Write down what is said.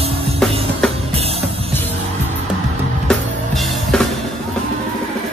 (no speech)